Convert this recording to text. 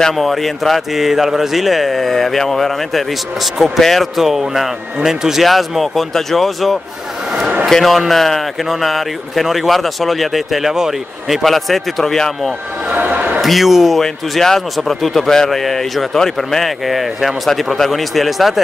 Siamo rientrati dal Brasile e abbiamo veramente scoperto un entusiasmo contagioso che non riguarda solo gli addetti ai lavori. Nei palazzetti troviamo più entusiasmo, soprattutto per i giocatori, per me che siamo stati protagonisti dell'estate.